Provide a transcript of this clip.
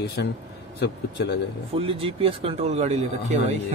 सब कुछ चला जाएगा। Fully GPS control गाड़ी ले रखी है भाई।